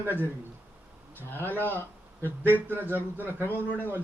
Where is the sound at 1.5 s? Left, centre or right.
Left.